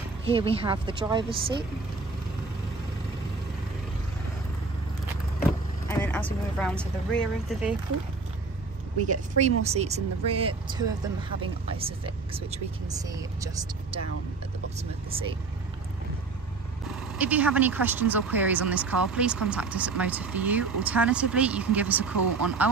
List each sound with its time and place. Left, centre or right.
0.3 s a woman's voice: centre
5.9 s speech: centre
9.0 s a woman's voice: centre
14.8 s a woman's voice: centre
17.2 s a woman's voice: centre